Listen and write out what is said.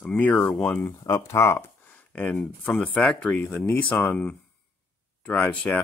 A mirror one up top. And from the factory, the Nissan drive shaft.